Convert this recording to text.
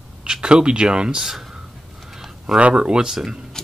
Jacoby Jones, Robert Woodson.